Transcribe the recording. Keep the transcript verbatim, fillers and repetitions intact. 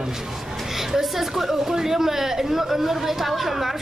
يا أستاذ كل, كل يوم النور بيقطع وإحنا ما بنعرفش.